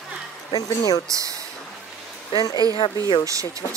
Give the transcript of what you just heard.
Ben ik benieuwd. Een EHBO setje. Wat